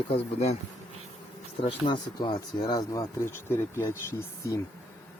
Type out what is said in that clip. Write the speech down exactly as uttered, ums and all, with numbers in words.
Якась буде страшна ситуація. Раз, два, три, чотири, п'ять, шість, сім.